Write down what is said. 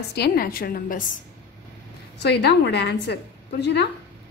N natural numbers. So இதுதான் உங்களோட answer. புரிஞ்சுதா?